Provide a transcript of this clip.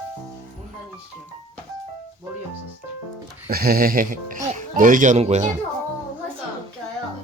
못난이 시절 머리 없었을 때. 너 얘기하는 거야. 더 훨씬 웃겨요.